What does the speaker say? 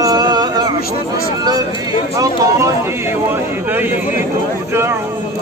أعبد الذي فطرني وإليه ترجعون.